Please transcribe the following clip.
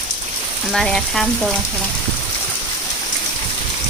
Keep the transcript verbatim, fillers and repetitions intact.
અમારે આ ઠામ ધોવા થોડા.